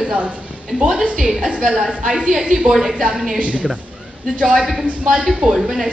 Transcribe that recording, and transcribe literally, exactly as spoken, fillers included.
Results in both the state as well as I C S E board examinations. The joy becomes multifold when I